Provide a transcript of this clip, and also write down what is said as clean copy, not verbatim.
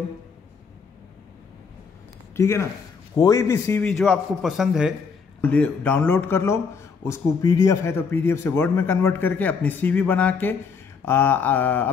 ठीक है ना। कोई भी सीवी जो आपको पसंद है डाउनलोड कर लो, उसको पीडीएफ है तो पीडीएफ से वर्ड में कन्वर्ट करके अपनी सीवी बना के।